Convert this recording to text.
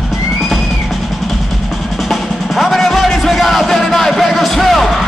How many ladies we got out there tonight, Bakersfield?